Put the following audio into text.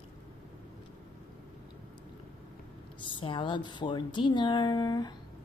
Salad for dinner.